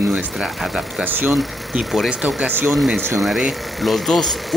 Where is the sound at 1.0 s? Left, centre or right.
Right.